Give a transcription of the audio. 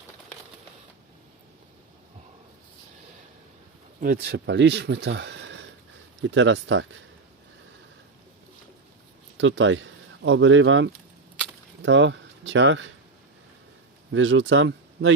Wytrzepaliśmy to. I teraz tak. Tutaj obrywam to, ciach, wyrzucam. No i